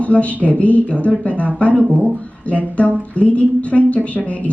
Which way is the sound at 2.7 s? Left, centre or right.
Left.